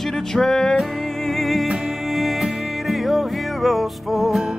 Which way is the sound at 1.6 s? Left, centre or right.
Centre.